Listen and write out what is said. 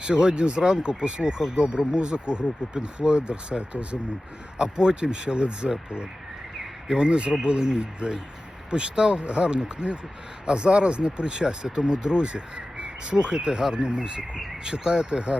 Сьогодні зранку послухав добру музику, групу Pink Floyd Dark Side of the Moon, а потім ще Led Zeppelin. І вони зробили мій день. Почитав гарну книгу, а зараз не причастя. Тому, друзі, слухайте гарну музику, читайте гарну.